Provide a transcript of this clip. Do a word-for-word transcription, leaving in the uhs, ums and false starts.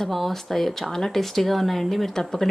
బాగా వస్తాయో, చాలా టేస్టీగా ఉన్నాయండి. మీరు తప్పకుండా.